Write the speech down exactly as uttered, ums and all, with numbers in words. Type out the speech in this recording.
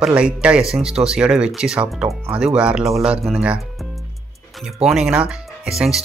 அப்புறம் லைட்டாக எசன்ஸ் தோசையோடு வச்சு சாப்பிட்டோம். அது வேறு லெவலாக இருந்ததுங்க. இங்கே போனீங்கன்னா எசன்ஸ்.